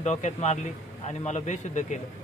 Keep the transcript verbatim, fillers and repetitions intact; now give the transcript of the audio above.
डोक्यात मारली आणि मला बेशुद्ध केलं.